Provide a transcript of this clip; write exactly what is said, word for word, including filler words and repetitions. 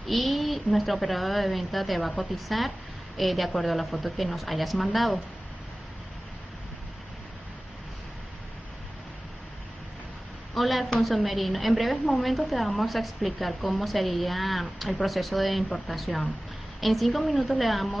Y nuestra operadora de venta te va a cotizar eh, de acuerdo a la foto que nos hayas mandado. Hola Alfonso Merino, en breves momentos te vamos a explicar cómo sería el proceso de importación. En cinco minutos le vamos